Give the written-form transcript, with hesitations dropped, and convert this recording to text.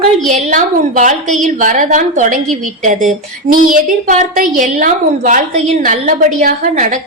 எல்லாம் உன் வாழ்க்கையில் வரதான் தொடங்கிவிட்டது. நீ எதிர்பார்த்த எல்லாம் உன் வாழ்க்கையில் நல்லபடியாக நடக்க.